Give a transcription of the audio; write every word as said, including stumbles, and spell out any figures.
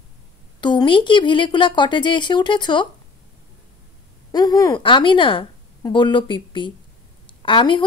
তুমি কি ভিলেকুলা কটেজে এসে উঠেছ? উহু, আমি না, বলল পিপ্পি। আমি।